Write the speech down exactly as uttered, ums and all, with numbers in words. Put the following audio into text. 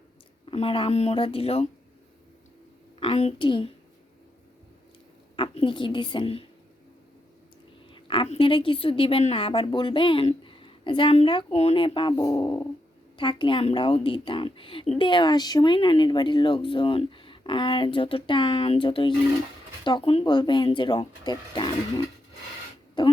আমার আম্মুরা দিল আংটি, আপনি কি দিছেন? আপনারা কিছু দিবেন না, আবার বলবেন যে আমরা কোনে পাবো, থাকলে আমরাও দিতাম। দেওয়ার সময় নানির বাড়ির লোকজন আর যত টান যত ই, তখন বলবেন যে রক্তের টান। হ্যাঁ, তখন।